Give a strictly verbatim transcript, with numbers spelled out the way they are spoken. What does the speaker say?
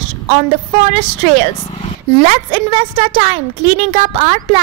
On the forest trails. Let's invest our time cleaning up our planet.